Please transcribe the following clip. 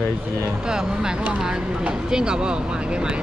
飞机。对，我们买过 Hello Kitty，今天搞不好我们还可以买。